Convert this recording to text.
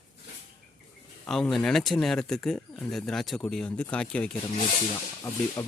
அவங்க நினச்ச நேரத்துக்கு அந்த திராட்சை கொடியை வந்து காய்க்க வைக்கிற முயற்சி தான். அப்படி.